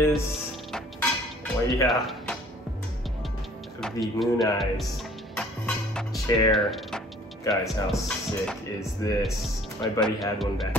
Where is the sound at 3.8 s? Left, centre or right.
Centre.